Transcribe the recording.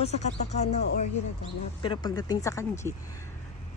Sa katakana or hiragana. Pero pagdating sa kanji,